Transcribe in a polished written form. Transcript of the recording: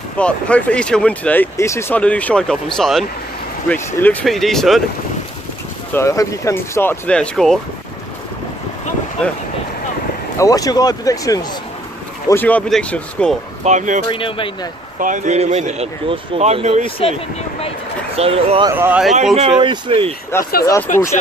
But hopefully Eastleigh can win today. Eastleigh signed a new striker from Sutton, which it looks pretty decent. So I hope he can start today and score. Yeah. And what's your guys' predictions? What's your guys' predictions to score? 5-0. 3-0 Maidenhead. 5-0 Maidenhead. Your score 5-0 Eastleigh. 7-0 Maidenhead. So, well, 5-0 Eastleigh. That's bullshit.